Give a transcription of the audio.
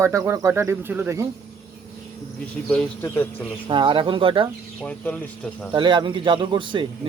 কয়টা করে কয়টা ডিম ছিল দেখি? 20-22টা ছিল। হ্যাঁ, আর এখন কয়টা? 45টা স্যার। তাহলে আমি কি জাদু করছি?